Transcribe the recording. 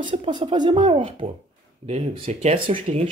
Você possa fazer maior, pô. Você quer seus clientes.